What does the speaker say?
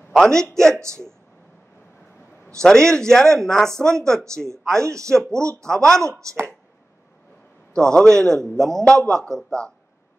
અનિત્ય જ છે. શરીર જ્યારે નાશવંત જ છે, આયુષ્ય પૂરું થવાનું જ છે, તો હવે એને લંબાવવા કરતા.